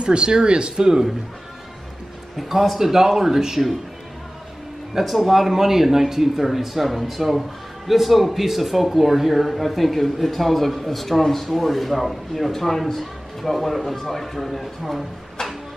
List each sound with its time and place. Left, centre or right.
0.0 s speech: right
2.3 s speech: centre
5.0 s a man's voice: centre